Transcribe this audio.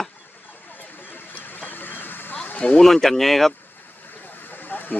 โอ้นวลจันทร์ไงครับ